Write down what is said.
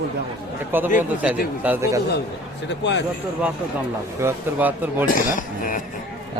এটা কত পর্যন্ত চাইছে তাদের কাছে? সেটা 74-72 দাম লাগবে। 74-72 বলছে না?